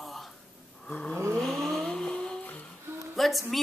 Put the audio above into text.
Let's meet.